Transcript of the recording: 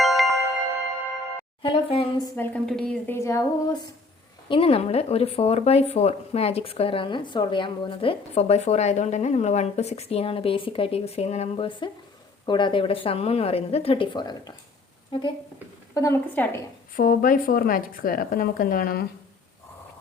Hello friends, welcome to Dees Dejavu's. ഇന്ന് നമ്മൾ ഒരു 4x4 magic സ്ക്വയറാണ് solve ചെയ്യാൻ പോകുന്നത്. 4x4 ആയതുകൊണ്ട് തന്നെ നമ്മൾ 1 to 16 ആണ് ബേസിക് ആയിട്ട് യൂസ് ചെയ്യുന്ന നമ്പേഴ്സ്. കൂടാതെ ഇവിടെ സം എന്ന് പറയുന്നത് 34 ആണ് കേട്ടോ. ഓക്കെ, അപ്പോൾ നമുക്ക് സ്റ്റാർട്ട് ചെയ്യാം. 4x4 magic square. അപ്പോൾ നമുക്ക് എന്ത് വേണം?